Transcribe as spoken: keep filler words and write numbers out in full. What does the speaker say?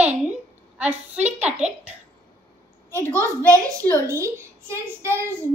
Then I flick at it. It goes very slowly since there is